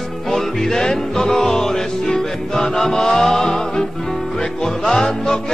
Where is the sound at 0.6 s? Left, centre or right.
Centre.